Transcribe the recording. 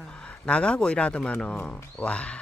나가고 이라더만은 와.